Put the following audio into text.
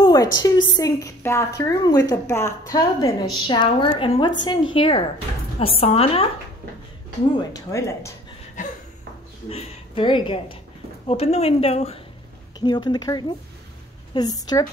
Ooh, a two-sink bathroom with a bathtub and a shower. And what's in here? A sauna? Ooh, a toilet. Very good. Open the window. Can you open the curtain? Is it strip?